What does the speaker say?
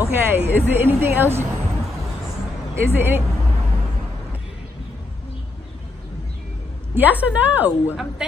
Okay, is there anything else? Is it any? Yes or no? I'm